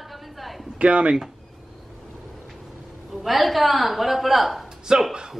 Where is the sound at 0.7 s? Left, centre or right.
Right.